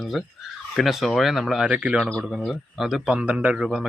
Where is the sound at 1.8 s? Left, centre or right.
Centre.